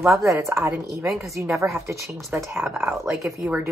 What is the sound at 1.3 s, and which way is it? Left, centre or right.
Speech, right.